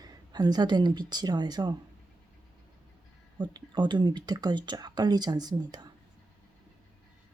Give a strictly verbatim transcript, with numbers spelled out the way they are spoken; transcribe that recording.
반사되는 빛이라 해서 어둠이 밑에까지 쫙 깔리지 않습니다.